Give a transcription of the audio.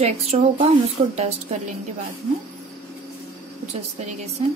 जो एक्स्ट्रा होगा हम उसको डस्ट कर लेंगे बाद में, कुछ इस तरीके से।